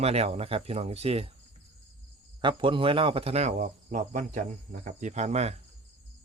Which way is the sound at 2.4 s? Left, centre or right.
Centre.